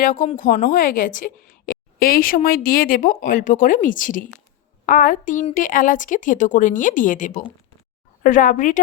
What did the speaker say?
এরকম ঘন হয়ে গেছে। এই সময় দিয়ে দেব অল্প করে মিছরি আর 3টে এলাচকে থেতো করে নিয়ে দিয়ে দেব। রাবড়িটা।